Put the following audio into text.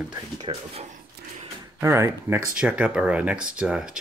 Taken care of. All right, next checkup or next.